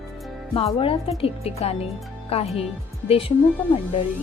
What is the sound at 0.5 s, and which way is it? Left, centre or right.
A woman's voice, left.